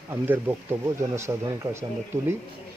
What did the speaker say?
আমাদের বক্তব্য জনসাধারণের কাছে আমরা তুলি।